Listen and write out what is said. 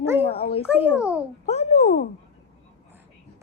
Anong maaway sa'yo? Kayo. Paano?